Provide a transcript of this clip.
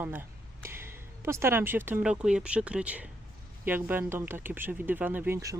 Postaram się w tym roku je przykryć, jak będą takie przewidywane większe.